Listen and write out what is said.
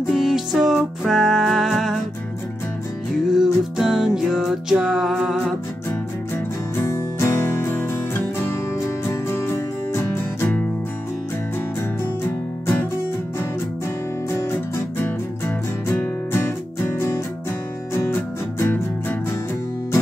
Be so proud. You've done your job.